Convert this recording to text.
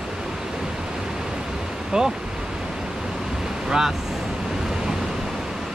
Oh. Ras.